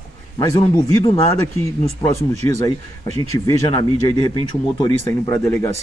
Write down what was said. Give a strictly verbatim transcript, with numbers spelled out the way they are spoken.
Mas eu não duvido nada que nos próximos dias aí a gente veja na mídia aí de repente um motorista indo para a delegacia.